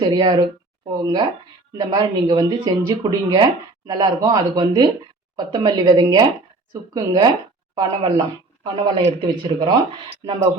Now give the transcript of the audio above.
சரியாக போகுங்க. இந்த மாதிரி நீங்கள் வந்து செஞ்சு குடிங்க, நல்லாயிருக்கும். அதுக்கு வந்து கொத்தமல்லி விதைங்க, சுக்குங்க, பனவெல்லம் எடுத்து வச்சுருக்கிறோம். நம்ம.